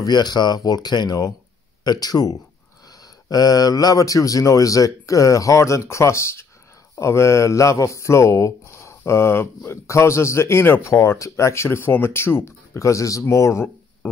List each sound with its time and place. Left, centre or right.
0.0 s speech: left